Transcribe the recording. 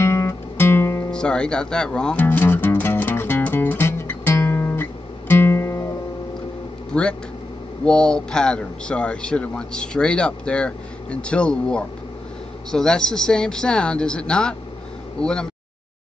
Sorry, got that wrong. Brick wall pattern. Sorry, I should have went straight up there until the warp. So that's the same sound, is it not? But what I'm